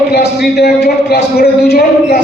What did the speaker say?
Class 3-তে একজন, class 4-এ দুজন, class.